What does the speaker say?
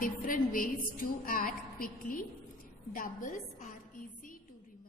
Different ways to add quickly. Doubles are easy to remember.